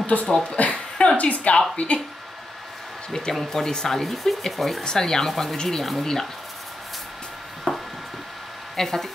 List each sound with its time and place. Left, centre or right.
0.0 s speech: left
0.3 s speech: left
0.6 s a sound: left
1.1 s speech: left
3.1 s speech: centre
4.0 s speech: centre
4.8 s speech: centre
7.7 s a sound: left
8.7 s speech: centre